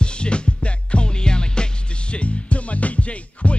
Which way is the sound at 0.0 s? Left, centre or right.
Left.